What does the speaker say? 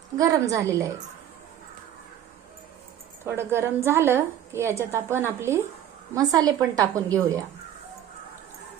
गरम झालेलं आहे. थोडं गरम झालं की याच्यात आपण आपली मसाले पण टाकून घेऊया.